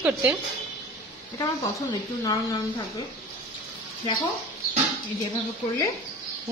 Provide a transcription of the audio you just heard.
করতে। এটা আমার পছন্দ, একটু নরম নরম থাকবে। দেখো, এই যেভাবে করলে।